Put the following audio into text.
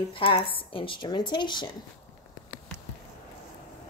Pass instrumentation.